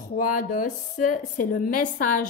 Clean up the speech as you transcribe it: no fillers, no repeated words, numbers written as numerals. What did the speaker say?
3 dos, c'est le message.